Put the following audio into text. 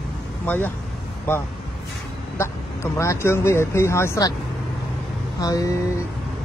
ថ្មីបាទដាក់កម្រាលជើង VIP ហើយស្រេចហើយ។